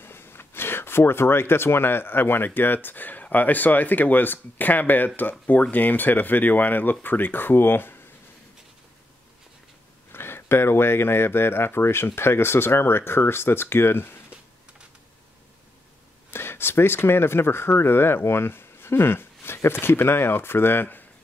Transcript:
Fourth Reich, that's one I want to get. I saw, I think it was Combat Board Games had a video on it. It looked pretty cool. Battlewagon, I have that. Operation Pegasus. Armor at Curse, that's good. Space Command, I've never heard of that one. You have to keep an eye out for that.